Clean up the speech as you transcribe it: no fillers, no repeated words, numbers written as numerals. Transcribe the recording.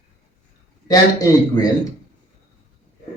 Tan A equal.